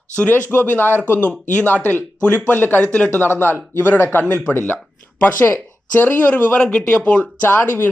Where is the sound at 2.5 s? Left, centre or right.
Left.